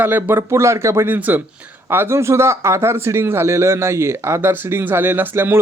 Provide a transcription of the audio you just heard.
झालंय भरपूर लाडक्या बहिणींचं, अजूनसुद्धा आधार सीडिंग झालेलं नाही आहे. आधार सीडिंग झाले नसल्यामुळं.